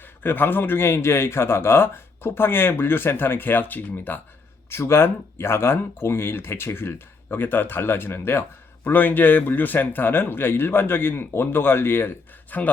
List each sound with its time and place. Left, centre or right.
0.2 s speech: left